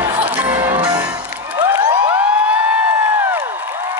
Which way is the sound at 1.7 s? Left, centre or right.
Centre.